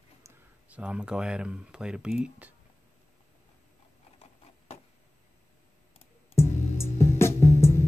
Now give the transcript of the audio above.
So I'm gonna go ahead and play the beat.